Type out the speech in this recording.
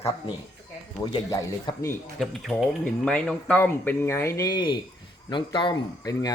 ครับนี่ตัวใหญ่ ๆ เลยครับนี่ท่านผู้ชมเห็นไหมน้องต้อมเป็นไงนี่ น้องต้อมเป็นไง